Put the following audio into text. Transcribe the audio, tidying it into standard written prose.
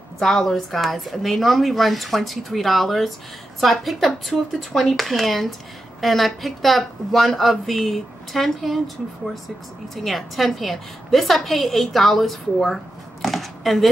Dollars, guys, and they normally run $23. So I picked up two of the 20 pans, and I picked up one of the 10 pan, 2, 4, 6, 8, 10, yeah, 10 pan. This I paid $8 for, and this